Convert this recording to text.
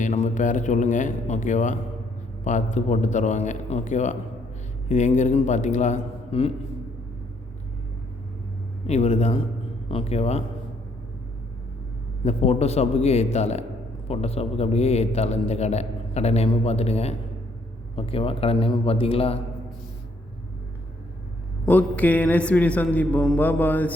நம்ம பேரை சொல்லுங்கள், ஓகேவா? பார்த்து போட்டு தருவாங்க, ஓகேவா? இது எங்கே இருக்குன்னு பார்த்தீங்களா? இவர் தான், ஓகேவா? இந்த ஃபோட்டோஷாப்புக்கு ஏற்றால, ஃபோட்டோஷாப்புக்கு அப்படியே ஏற்றால இந்த கடை. கடை நேமு பார்த்துடுங்க, ஓகேவா? கடை நேமு பார்த்தீங்களா? Okay, next video சந்திப்போம். பாபாய்.